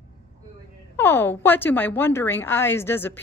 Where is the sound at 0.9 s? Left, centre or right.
Centre.